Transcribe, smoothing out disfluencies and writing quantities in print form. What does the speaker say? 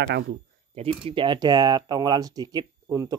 Kang Bro. Jadi tidak ada tongolan sedikit untuk